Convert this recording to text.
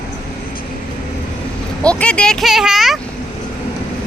ওকে দেখে। হ্যাঁ।